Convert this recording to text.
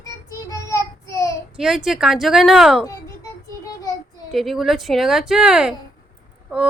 কি হয়েছে, কাঁদছো কেন? টেডিগুলো ছিঁড়ে গেছে? ও।